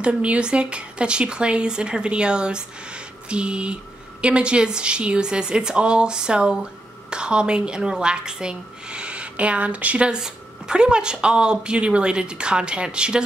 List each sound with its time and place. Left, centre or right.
0.0 s speech: right